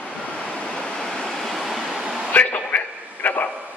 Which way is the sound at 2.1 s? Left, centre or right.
Right.